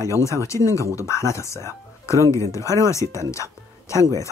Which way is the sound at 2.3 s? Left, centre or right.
Left.